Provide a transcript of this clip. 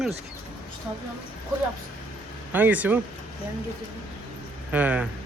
Ki. İşte abi kur yapsın. Hangisi bu? Ben getirdim. He.